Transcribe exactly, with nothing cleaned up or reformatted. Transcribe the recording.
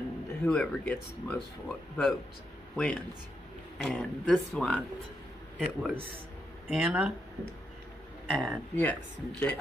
Whoever gets the most votes wins. And this month it was Anna and yes,